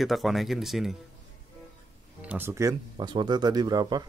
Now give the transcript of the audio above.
Kita konekin di sini. Masukin passwordnya tadi berapa?